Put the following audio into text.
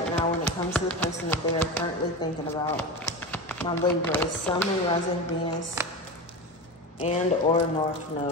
Now, when it comes to the person that they are currently thinking about, my Libras, Sun, Moon, Rising, Venus, and or North Node.